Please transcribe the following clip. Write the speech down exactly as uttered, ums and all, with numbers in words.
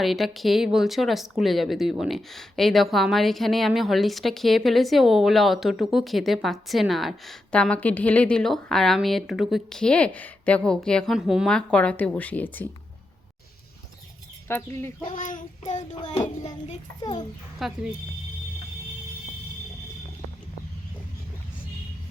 আর এটা খেয়েই বলছে ওরা স্কুলে যাবে দুই বোনে। এই দেখো আমার এখানে আমি হরলিক্সটা খেয়ে ফেলেছি, ও বলে অতটুকু খেতে পাচ্ছে না আর, তা আমাকে ঢেলে দিল। আর আমি এতটুকু খেয়ে দেখো ওকে এখন হোমওয়ার্ক করাতে বসিয়েছি। তাড়াতাড়ি লিখো। তোমার মুখটাও ডুবাই দিলাম, দেখছো? তাড়াতাড়ি।